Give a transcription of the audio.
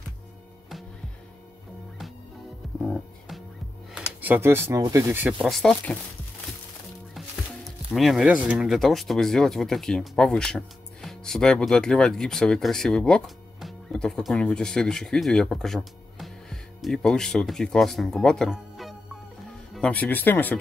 Вот. Соответственно, вот эти все проставки мне нарезали именно для того, чтобы сделать вот такие, повыше. Сюда я буду отливать гипсовый красивый блок. Это в каком-нибудь из следующих видео я покажу. И получатся вот такие классные инкубаторы. Там себестоимость.